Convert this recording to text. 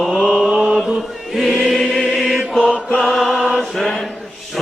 І покажем,